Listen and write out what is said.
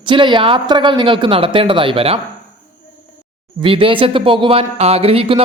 ചില യാത്രകൾ നിങ്ങൾക്ക് നടത്തേണ്ടതായി വരാം. വിദേശത്ത് പോകുവാൻ ആഗ്രഹിക്കുന്ന.